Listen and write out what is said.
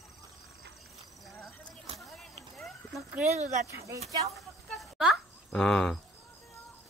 나 그래도 나 잘했죠? 어? 어.